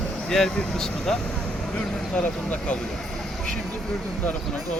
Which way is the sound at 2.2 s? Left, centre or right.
Centre.